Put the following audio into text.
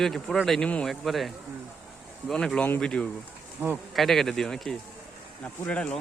কি পুরাটাই নিমু একবারে? অনেক লং ভিডিও হোক, কাইটা কাইটা দিও নাকি? না, পুরোটা লং।